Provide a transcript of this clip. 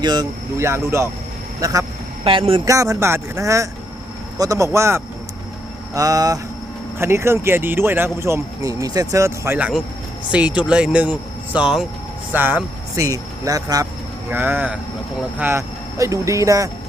เยิงดูยางดูดอกนะครับ 89,000 บาทนะฮะ ก็ต้องบอกว่า คันนี้เครื่องเกียร์ดีด้วยนะคุณผู้ชม นี่มีเซ็นเซอร์ถอยหลัง 4 จุดเลย 1 2 3 4 นะครับ หลังคาเอ้ยดูดีนะ